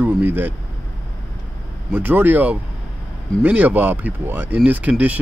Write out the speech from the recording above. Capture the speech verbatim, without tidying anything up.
With me that majority of many of our people are in this condition.